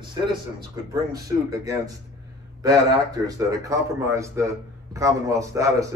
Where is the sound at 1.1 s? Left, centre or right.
Centre.